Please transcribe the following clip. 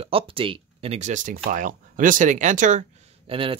Update an existing file. I'm just hitting enter, and then it